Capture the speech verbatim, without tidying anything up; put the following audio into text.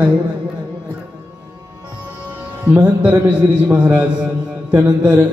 आहे. महंत रमेश गिरीजी महाराज, त्यानंतर.